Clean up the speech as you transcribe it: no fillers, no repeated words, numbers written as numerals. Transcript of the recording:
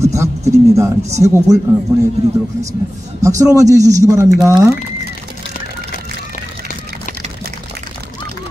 부탁드립니다. 이렇게 세 곡을 보내드리도록 하겠습니다. 박수로 맞이해 주시기 바랍니다.